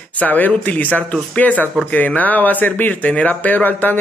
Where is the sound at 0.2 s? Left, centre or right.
Left.